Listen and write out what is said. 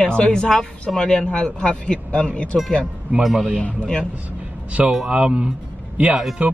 Yeah, so he's half Somalian, half Ethiopian. My mother, yeah. Like this. So, yeah,